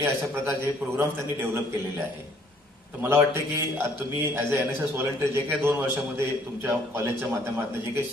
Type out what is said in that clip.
अशा प्रकारचे प्रोग्राम्स त्यांनी डेव्हलप केलेले आहे. तर मला वाटते की तुम्ही as a NSS volunteer जे काही 2 वर्षामध्ये तुमच्या कॉलेजच्या माध्यमातून जे काही